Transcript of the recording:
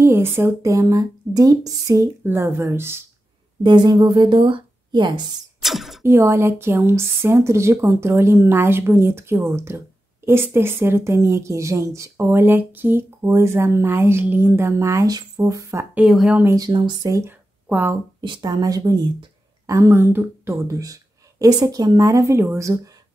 E esse é o tema Deep Sea Lovers. Desenvolvedor Yes. E olha que é um centro de controle mais bonito que o outro. Esse terceiro teminha aqui, gente, olha que coisa mais linda, mais fofa. Eu realmente não sei qual está mais bonito. Amando todos. Esse aqui é maravilhoso.